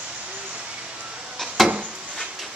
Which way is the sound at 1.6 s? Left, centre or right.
Centre.